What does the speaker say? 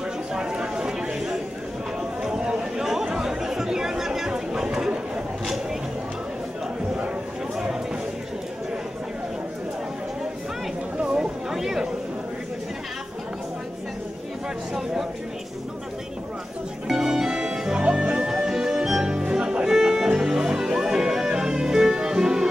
No, come here, I'm not dancing. 1, 2, 3. Hi. Hello. How are you? And a half, give you 1 cent. You brought yourself a book to me. No, that lady brought.